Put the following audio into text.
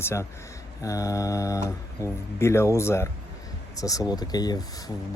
Біля озер. Це село таке є в